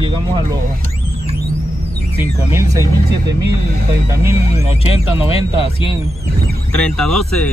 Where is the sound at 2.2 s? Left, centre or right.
Centre.